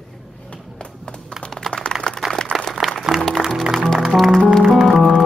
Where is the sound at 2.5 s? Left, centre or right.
Right.